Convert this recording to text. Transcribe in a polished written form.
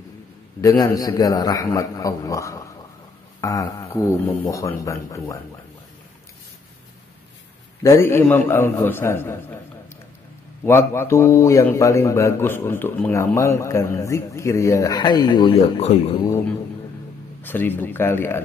Dengan segala rahmat Allah, aku memohon bantuan. Dari Imam Al-Ghazali, waktu yang paling bagus untuk mengamalkan zikir Ya Hayyu Ya Qayyum 1000 kali.